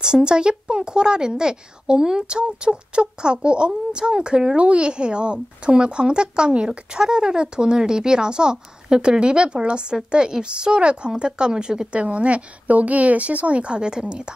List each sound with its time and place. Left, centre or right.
0.0 s a woman's voice: centre